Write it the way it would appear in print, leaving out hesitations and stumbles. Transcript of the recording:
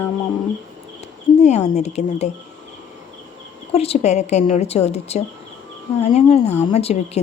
നാമം. ഇന്ന് ഞാൻ വന്നിരിക്കുന്നത്, കുറച്ച് പേരൊക്കെ എന്നോട് ചോദിച്ചു, ഞങ്ങൾ നാമം ജപിക്കുന്നു.